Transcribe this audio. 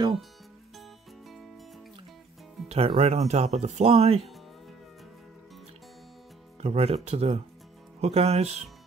Tie it right on top of the fly. Go right up to the hook eyes.